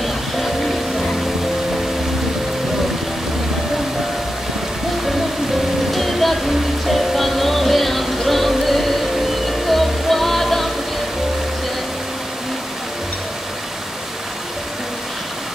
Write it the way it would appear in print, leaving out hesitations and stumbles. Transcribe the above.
Wydatujcie panowie androny, tylko błagam, nie mówcie.